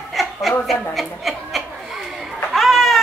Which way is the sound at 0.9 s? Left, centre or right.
Centre.